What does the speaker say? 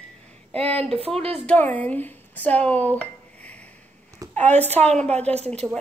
And the food is done. So I was talking about Justin Timberlake.